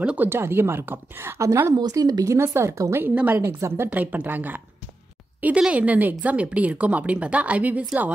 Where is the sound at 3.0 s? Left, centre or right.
Right.